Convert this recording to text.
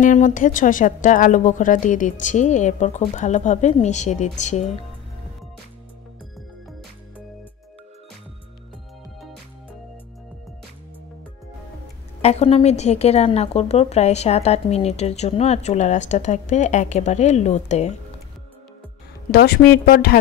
এর মধ্যে 6-7টা আলু বোখরা দিয়ে দিচ্ছি। এরপর খুব ভালোভাবে মিশিয়ে দিচ্ছি। এখন আমি ঢেকে রান্না করব প্রায় 7-8 মিনিটের জন্য, আর চুলার আঁচটা থাকবে একেবারে লোতে। 10 মিনিট পর।